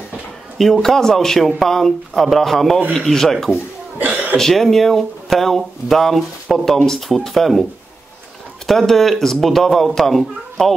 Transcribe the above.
I ukazał się Pan Abrahamowi i rzekł: ziemię tę dam potomstwu twemu. Wtedy zbudował tam